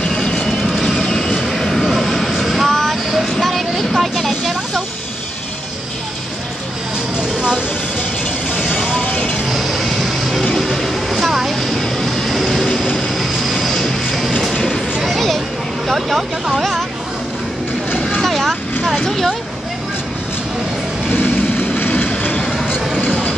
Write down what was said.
Tao đang đứng coi cha đẹp chơi bắn súng. Ừ. Sao vậy? Cái gì? Chỗ ngồi á hả? Sao vậy? Sao lại xuống dưới?